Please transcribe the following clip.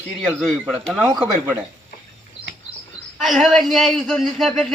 Serial જોવી પડે, તને શું ખબર પડે? હાલ હવે ની આવી તો નીચલા પેટ.